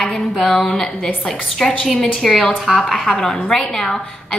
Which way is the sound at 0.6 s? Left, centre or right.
Centre.